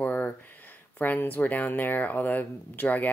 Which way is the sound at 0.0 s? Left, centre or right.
Centre.